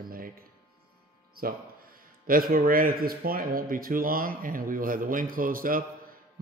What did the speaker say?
Make. So that's where we're at at this point. It won't be too long, and we will have the wing closed up.